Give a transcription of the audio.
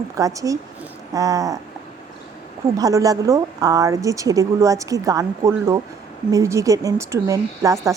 কাছেই। খুব ভালো লাগলো। আর যে ছেলেগুলো আজকে গান করলো, মিউজিকের ইনস্ট্রুমেন্ট প্লাস তার।